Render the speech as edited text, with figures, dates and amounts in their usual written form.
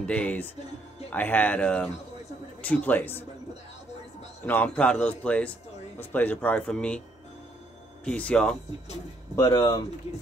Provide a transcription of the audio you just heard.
Days, I had 2 plays. You know, I'm proud of those plays. Those plays are probably from me. Peace, y'all. But